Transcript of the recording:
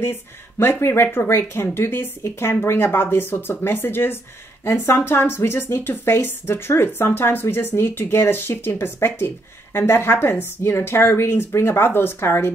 This Mercury retrograde can do this. It can bring about these sorts of messages. And sometimes we just need to face the truth. Sometimes we just need to get a shift in perspective. And that happens. You know, tarot readings bring about those clarity.